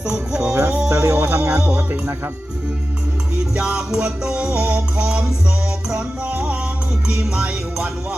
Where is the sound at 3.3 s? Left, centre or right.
Centre.